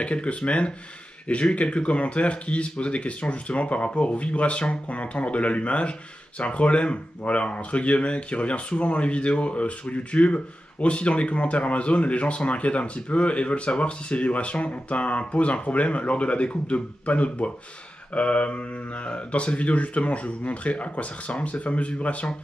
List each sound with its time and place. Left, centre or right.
0.0 s speech: left